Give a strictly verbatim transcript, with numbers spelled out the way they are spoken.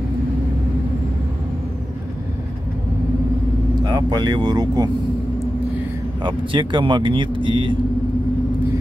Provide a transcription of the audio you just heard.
А по левую руку аптека «Магнит» и